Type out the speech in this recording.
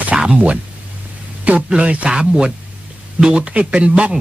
3 มวน จุดเลย3 มวน ดูดให้เป็นบ้อง